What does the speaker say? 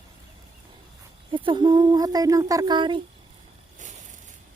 Ito, mangunguha tayo ng tarkari.